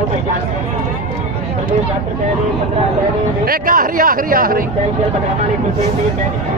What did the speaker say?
اک آخری، آخری، آخری۔